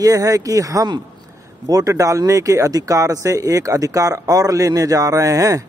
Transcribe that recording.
ये है कि हम वोट डालने के अधिकार से एक अधिकार और लेने जा रहे हैं।